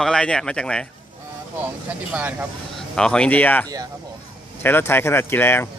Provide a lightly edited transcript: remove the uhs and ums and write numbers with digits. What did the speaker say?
ของอะไรเนี่ยมาจากไหน ของชันติมานครับ อ๋อของอินเดีย อินเดียครับผม ใช้รถไถขนาดกี่แรง?